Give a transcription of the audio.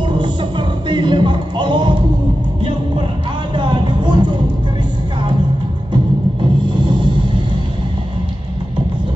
Seperti lebar olomu yang berada di ujung keris kami.